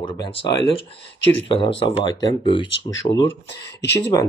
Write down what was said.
Doğru bənd sayılır ki, rütbə təmsil vahiddən böyük çıxmış olur. İkinci bəndə.